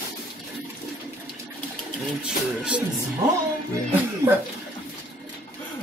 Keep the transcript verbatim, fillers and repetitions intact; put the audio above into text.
Interesting. Zombie.